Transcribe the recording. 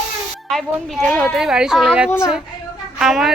ভাই বোন বিকেল হতেই বাড়ি চলে যাচ্ছে। আমার।